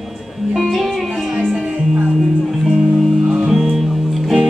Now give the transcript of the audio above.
Yeah, that's why I said it.